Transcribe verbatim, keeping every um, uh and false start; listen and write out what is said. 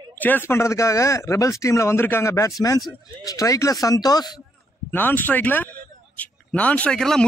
Chase பண்ணுறதுக்காக rebels டீமில் வந்திருக்காங்க பேட்ஸ்மேன்ஸ். ஸ்ட்ரைக்கில் சந்தோஷ், நான் ஸ்ட்ரைக்கில் நான் ஸ்ட்ரைக்கரில்.